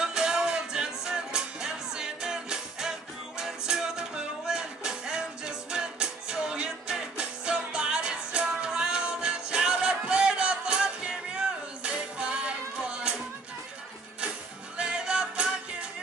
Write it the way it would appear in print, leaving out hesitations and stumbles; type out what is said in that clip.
They were dancing and singing and grooving to the moving, and just when so hit me, somebody turned around and shouted, "Play the funky music, white boy. Play the funky